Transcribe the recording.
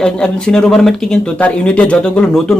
একজন সিনিয়র ওভারমেটকে কিন্তু তার ইউনিটে যতগুলো নতুন